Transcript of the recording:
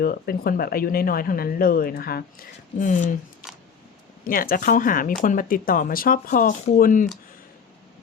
อะ เป็นคนแบบอายุน้อยๆทั้งนั้นเลยนะคะ เนี่ยจะเข้าหามีคนมาติดต่อมาชอบพอคุณ